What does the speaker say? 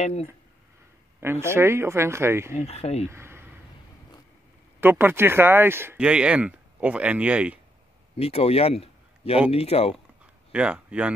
N. NC of NG? NG. Toppertje Gijs. JN of NJ. Nico Jan. Jan Oh. Nico. Ja, Jan.